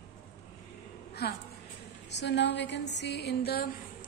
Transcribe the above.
So now we can see in the